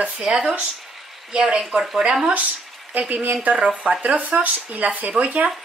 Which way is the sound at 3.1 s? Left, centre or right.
Right.